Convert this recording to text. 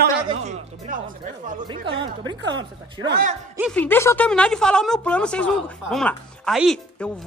Pega aqui. Não, tô brincando, tô brincando, você tá tirando? Enfim, deixa eu terminar de falar o meu plano, vocês não... Vamos lá. Aí, eu